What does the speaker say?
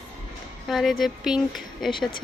আর এই যে পিঙ্ক এসেছে।